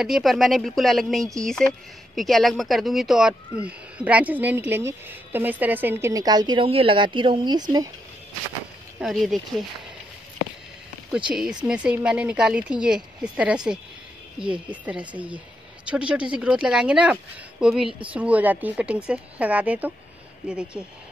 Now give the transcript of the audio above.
दिए, पर मैंने बिल्कुल अलग नहीं की इसे, क्योंकि अलग मैं कर दूंगी तो और ब्रांचेस नहीं निकलेंगी। तो मैं इस तरह से इनके निकालती रहूँगी और लगाती रहूँगी इसमें। और ये देखिए कुछ इसमें से ही मैंने निकाली थी, ये इस तरह से, ये इस तरह से, ये छोटी छोटी सी ग्रोथ लगाएंगे ना आप, वो भी शुरू हो जाती है कटिंग से लगा दें तो। ये देखिए।